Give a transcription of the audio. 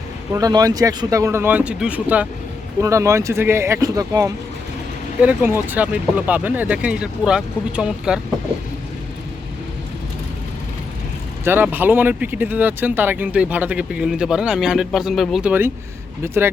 কোনোটা 9 ইঞ্চি 1 সুতা, কোনোটা 9 ইঞ্চি 2 সুতা, কোনোটা 9 ইঞ্চি থেকে 1 সুতা কম, এরকম হচ্ছে আপনি ইটগুলো পাবেন। এই দেখেন ইটের পোড়া খুবই চমৎকার। যারা ভালো মানের পিকেট নিতে যাচ্ছেন তারা কিন্তু এই ভাড়া থেকে পিকেট নিতে পারেন। আমি 100% ভাবে বলতে পারি, ভিতরে।